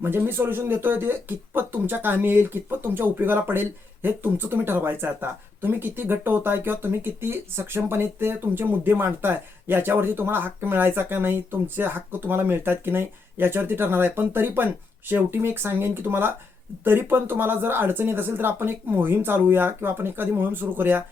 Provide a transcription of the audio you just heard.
म्हणजे मी सोल्युशन देतोय ते कितपत तुमच्या कामी येईल, कितपत तुमच्या उपयोगाला पडेल, हे तुमचं तुम्ही ठरवायचं आहे. आता तुम्ही किती घट्ट होताय किंवा तुम्ही किती सक्षमपणे ते तुमचे मुद्दे मांडताय याच्यावरती तुम्हाला हक्क मिळायचा का नाही, तुमचे हक्क तुम्हाला मिळतात की नाही याच्यावरती ठरणार आहे. पण तरी पण शेवटी मी एक सांगेन की तुम्हाला तरी पण तुम्हाला जर अडचण येत असेल तर आपण एक मोहीम चालवूया किंवा आपण एखादी मोहीम सुरू करूया.